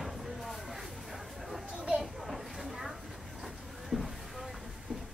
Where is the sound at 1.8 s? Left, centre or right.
Right.